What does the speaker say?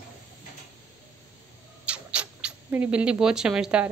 मेरी बिल्ली बहुत समझदार है।